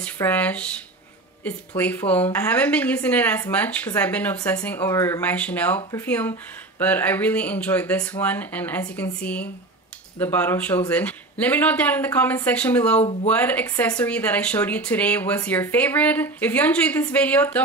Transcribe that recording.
It's fresh, it's playful. I haven't been using it as much because I've been obsessing over my Chanel perfume, but I really enjoyed this one, and as you can see, the bottle shows it. Let me know down in the comment section below what accessory that I showed you today was your favorite. If you enjoyed this video, don't